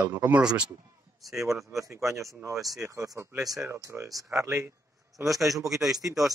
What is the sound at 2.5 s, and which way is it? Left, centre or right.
Speech, centre.